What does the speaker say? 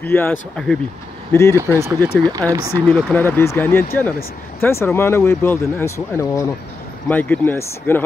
Biara nso ahwɛ bi. Mede de Prince Kwadwo Tewi, IMC Milo, Canada based Ghanaian journalist. 10 Saromana Way building nso ɛna wɔwɔ no. My goodness, gonna.